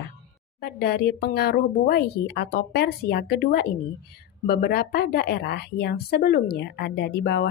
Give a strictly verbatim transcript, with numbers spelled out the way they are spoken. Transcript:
Akibat dari pengaruh Buwaihi atau Persia kedua ini, beberapa daerah yang sebelumnya ada di bawah